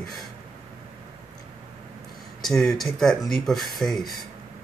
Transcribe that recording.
To take that leap of faith.